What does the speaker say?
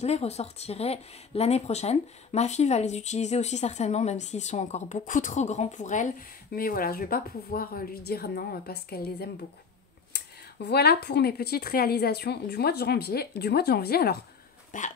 Je les ressortirai l'année prochaine. Ma fille va les utiliser aussi certainement, même s'ils sont encore beaucoup trop grands pour elle. Mais voilà, je vais pas pouvoir lui dire non parce qu'elle les aime beaucoup. Voilà pour mes petites réalisations du mois de janvier. Alors,